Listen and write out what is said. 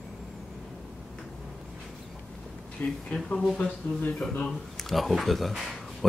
Okay, can you hold first? Don't let it drop down. Hold first.